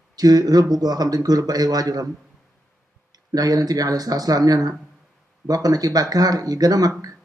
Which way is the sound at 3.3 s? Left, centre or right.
Right.